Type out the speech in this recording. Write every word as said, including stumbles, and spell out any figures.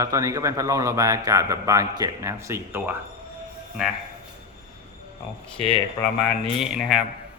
ตัวนี้ก็เป็นพัดลมระบายอากาศแบบบานเกล็ดนะครับสี่ตัว นะ โอเค ประมาณนี้นะครับ